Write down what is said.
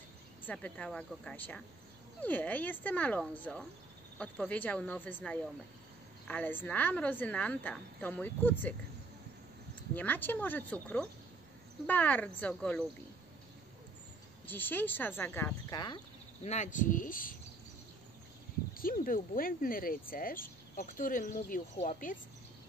Zapytała go Kasia. Nie, jestem Alonso, odpowiedział nowy znajomy. Ale znam Rozynanta, to mój kucyk. Nie macie może cukru? Bardzo go lubi. Dzisiejsza zagadka na dziś. Kim był błędny rycerz, o którym mówił chłopiec?